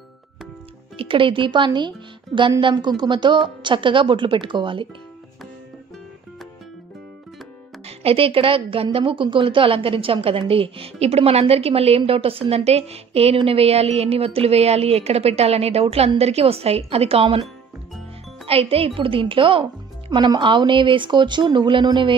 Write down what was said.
ఇక్కడ ఈ దీపాన్ని గంధం కుంకుమతో చక్కగా బొట్లు పెట్టుకోవాలి. అయితే ఇక్కడ గంధము కుంకుమలతో అలంకరించాం కదండి. ఇప్పుడు మనందరికీ మళ్ళీ ఏం డౌట్ వస్తుందంటే ఏ నూనె వేయాలి, ఎన్ని వత్తులు వేయాలి, ఎక్కడ పెట్టాలనే డౌట్లు అందరికీ వస్తాయి, అది కామన్. అయితే ఇప్పుడు దీంట్లో మనం ఆవు నెయ్యి వేసుకోవచ్చు, నువ్వుల నూనె.